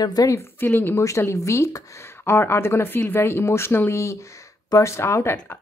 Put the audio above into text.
They're very feeling emotionally weak, or are they going to feel very emotionally burst out at?